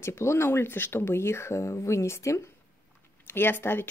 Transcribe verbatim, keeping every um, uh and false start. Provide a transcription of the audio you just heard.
Тепло на улице, чтобы их вынести и оставить.